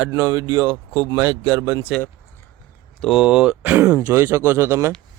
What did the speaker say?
આજનો વિડીયો ખૂબ માહિતગાર બનશે, તો જોઈ શકો છો તમે.